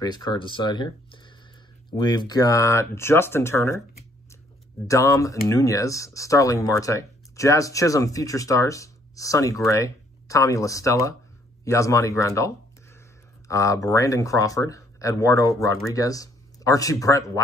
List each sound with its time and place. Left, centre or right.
0.0 s speech: centre
4.8 s speech: centre